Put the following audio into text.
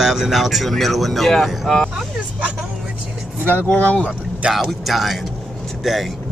Traveling out to the middle of nowhere. Yeah, I'm just fine with you. We got to go around. We about to die. We dying today.